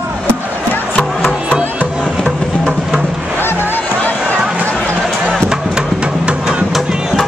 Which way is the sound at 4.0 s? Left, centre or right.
Left.